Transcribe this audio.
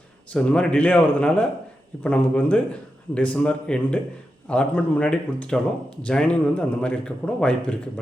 So இந்த மாதிரி delay ஆகிறதுனால இப்போ நமக்கு வந்து December end allotment முன்னாடி கொடுத்துட்டாலும் ஜாயினிங் வந்து அந்த மாதிரி இருக்கக்கூட வாய்ப்பு இருக்குது.